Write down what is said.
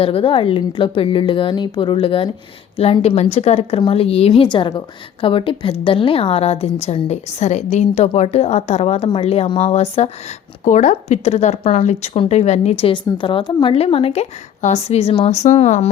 జరగదు. వాళ్ళ ఇంట్లో పెళ్ళిళ్ళు కానీ పొరుళ్ళు కానీ ఇలాంటి మంచి కార్యక్రమాలు ఏమీ జరగవు. కాబట్టి పెద్దల్ని ఆరాధించండి. సరే, దీంతోపాటు ఆ తర్వాత మళ్ళీ అమావాస్య కూడా పితృతర్పణాలు ఇచ్చుకుంటూ ఇవన్నీ చేసిన తర్వాత మళ్ళీ మనకి ఆశ్వీజ మాసం.